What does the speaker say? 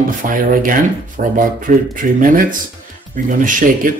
The fire again for about 3 minutes. We're gonna shake it.